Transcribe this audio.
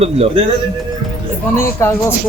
এখানে কাগজ।